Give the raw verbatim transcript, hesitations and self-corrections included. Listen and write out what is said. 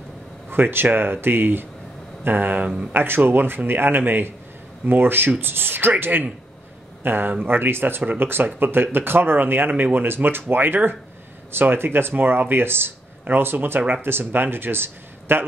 Which uh, the um, actual one from the anime more shoots straight in. Um, or at least that's what it looks like. But the, the collar on the anime one is much wider, so I think that's more obvious. And also, once I wrap this in bandages, that